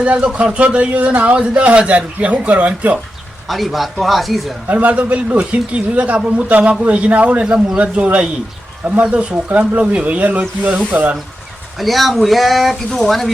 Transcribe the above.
હજાર તો ખર્ચો થઈ ગયો છે ને આવે છે 10,000 રૂપિયા. શું કરવાનું કયો? આની વાત તો હાચી છે. અને મારે તો પેલી ડોશીને કીધું છે કે આપણે હું તમાકુ વેચીને આવું ને એટલે મુહૂર્ત જોવડાવીએ. અમારે તો છોકરાને પેલો વેવૈયા લોહી પીવા, શું કરવાનું? અલ્યા, હું એ કીધું હોવાને.